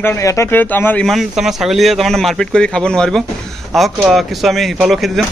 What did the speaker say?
কাৰণ এটা ট্ৰেত আমাৰ ইমান তাৰমানে ছাগলীয়ে তাৰমানে মাৰপিট কৰি খাব নোৱাৰিব। আহক, কিছু আমি সিফালেও খেদি দিওঁ।